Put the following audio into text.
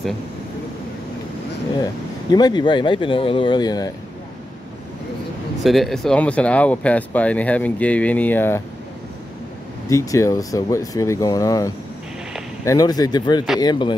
Yeah, you might be right. It might have been a little earlier than that. So it's almost an hour passed by and they haven't gave any details of what's really going on. I noticed they diverted the ambulance.